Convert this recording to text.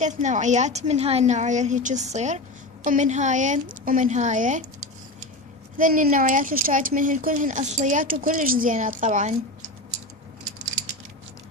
ثلاث نوعيات، من هاي النوعية هيك تصير، ومن هاي ومن هاي. ذني النوعيات اللي اشتريت منهن كلهن أصليات وكلش زينات طبعا.